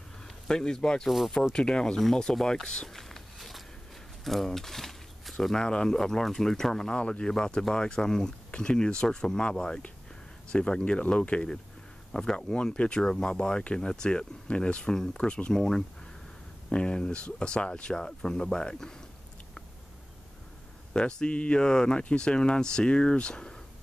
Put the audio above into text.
I think these bikes are referred to now as muscle bikes. So now that I've learned some new terminology about the bikes, I'm going to continue to search for my bike, see if I can get it located. I've got one picture of my bike and that's it. And it's from Christmas morning, and it's a side shot from the back. That's the 1979 Sears.